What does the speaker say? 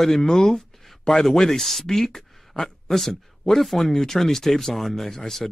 They move, by the way they speak. Listen, what if when you turn these tapes on, I said,